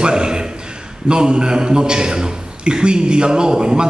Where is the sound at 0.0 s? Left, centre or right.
Right.